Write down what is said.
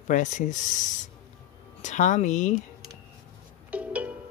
Press his tummy.